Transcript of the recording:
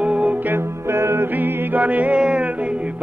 Kedvel vígan élni.